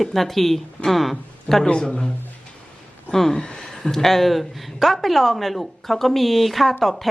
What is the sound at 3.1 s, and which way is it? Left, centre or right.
Speech, centre.